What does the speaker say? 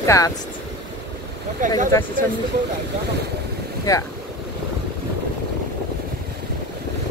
Kaatst. Maar kijk, daar zit zo'n uit. Daar mag het. Ja.